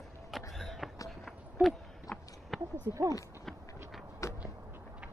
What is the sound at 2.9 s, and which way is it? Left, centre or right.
Speech, right.